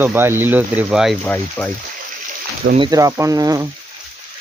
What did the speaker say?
તો ભાઈ લીલોતરી, ભાઈ ભાઈ ભાઈ. તો મિત્રો, આપણને.